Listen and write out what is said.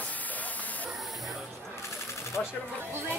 Başkanım.